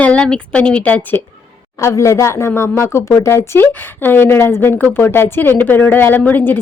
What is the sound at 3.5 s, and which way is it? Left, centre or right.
A woman's voice, left.